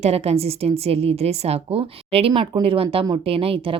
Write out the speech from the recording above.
ಈ ಥರ ಕನ್ಸಿಸ್ಟೆನ್ಸಿಯಲ್ಲಿ ಇದ್ದರೆ ಸಾಕು. ರೆಡಿ ಮಾಡ್ಕೊಂಡಿರುವಂಥ ಮೊಟ್ಟೆನ ಈ ಥರ.